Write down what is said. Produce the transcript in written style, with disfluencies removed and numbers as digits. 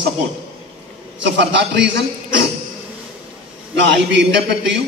Support. So for that reason, now I'll be indebted to you.